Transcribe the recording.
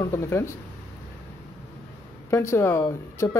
ఉంటుంది ఫ్రెండ్స్. చెప్పాను.